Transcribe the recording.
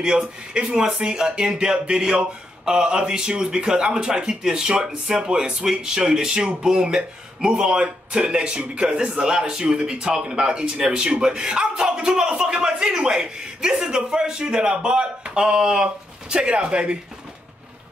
Videos if you want to see an in-depth video of these shoes, because I'm gonna try to keep this short and simple and sweet. Show you the shoe, boom, move on to the next shoe, because this is a lot of shoes to be talking about each and every shoe, but I'm talking too motherfucking much anyway. This is the first shoe that I bought. Check it out, baby.